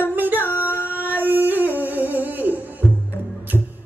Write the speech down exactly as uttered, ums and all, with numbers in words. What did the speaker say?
ไม่ได้